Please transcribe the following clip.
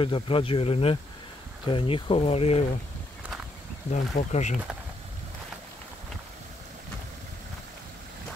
Da prođu ili ne, to je njihovo, ali evo da vam pokažem.